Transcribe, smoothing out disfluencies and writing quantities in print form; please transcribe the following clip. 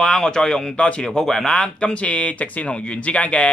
啊，我再用多次條 program 啦。今次直線同圓之間嘅。